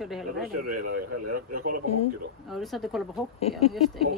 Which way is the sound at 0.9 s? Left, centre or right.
Right.